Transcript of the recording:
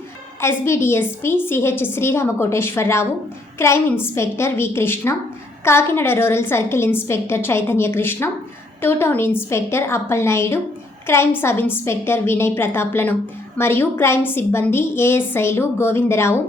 SBDSP CH Sriramakoteswararao, crime inspector V Krishna, Kakinada rural circle inspector Chaitanya Krishna, two town inspector Appalanaidu, crime sub inspector Vinay ప్రతాప్లను మరియు crime సిబ్బంది ఏఎస్ఐలు గోవిందరావు.